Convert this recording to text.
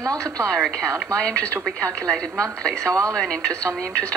Multiplier account, my interest will be calculated monthly, so I'll earn interest on the interest.